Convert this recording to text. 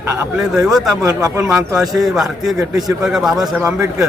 आपले दैवत आपण मानतो असे भारतीय घटनेशिल्पकार बाबासाहेब आंबेडकर.